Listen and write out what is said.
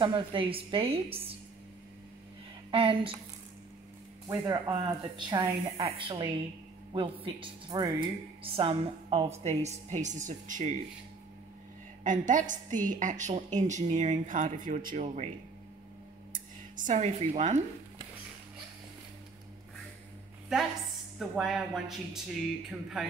Some of these beads and whether the chain actually will fit through some of these pieces of tube. And that's the actual engineering part of your jewellery. So everyone, that's the way I want you to compose.